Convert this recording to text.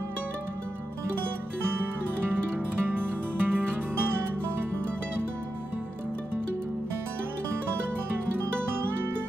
(no speech)